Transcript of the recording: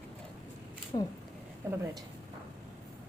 এবার ব্রেড।